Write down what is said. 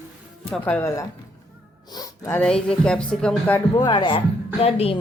সকালবেলা। আর এই যে ক্যাপসিকাম কাটবো, আর একটা ডিম।